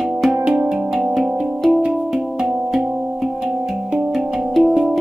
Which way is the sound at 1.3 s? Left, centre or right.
Centre.